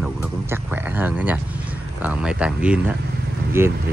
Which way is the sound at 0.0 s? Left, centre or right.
Centre.